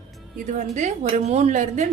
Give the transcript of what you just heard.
இது வந்து ஒரு 3லேருந்து